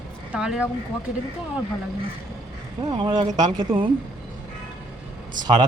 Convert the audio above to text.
তাল এরকম কোয়া কেটে দিত, আমার ভালো লাগে না। হ্যাঁ, আমরা আগে তাল খেতুম সারা।